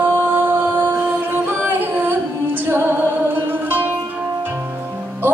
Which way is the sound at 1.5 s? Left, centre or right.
Right.